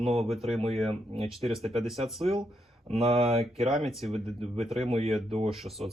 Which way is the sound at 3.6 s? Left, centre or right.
Centre.